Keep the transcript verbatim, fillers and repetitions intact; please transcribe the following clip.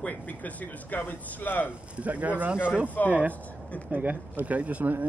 Quick because it was going slow. It Is that going round wasn't going still? fast. Yeah. There you go. Okay, just a minute.